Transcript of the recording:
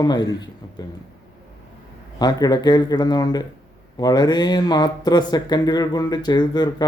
ആയിരിക്കും. അപ്പം ആ കിടക്കയിൽ കിടന്നുകൊണ്ട് വളരെ മാത്ര സെക്കൻഡുകൾ കൊണ്ട് ചെയ്തു തീർക്കാൻ.